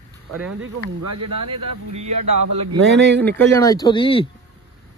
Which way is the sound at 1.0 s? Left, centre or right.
Right.